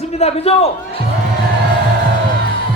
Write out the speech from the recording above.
그죠?